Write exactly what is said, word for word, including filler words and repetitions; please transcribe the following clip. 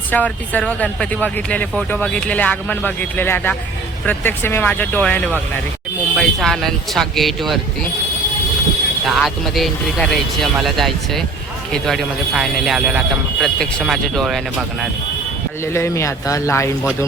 इंस्टावरती सर्व गणपती बघितलेले, फोटो बघितलेले, आगमन बघितलेले. आता प्रत्यक्ष मी माझ्या डोळ्याने बघणार आहे. मुंबईच्या आनंदच्या गेटवरती. तर आतमध्ये एंट्री करायची आहे, मला जायचं आहे. खेतवाडीमध्ये फायनली आलो ना, आता प्रत्यक्ष माझ्या डोळ्याने बघणार आहे. चाललेलो आहे मी आता लाईनमधून.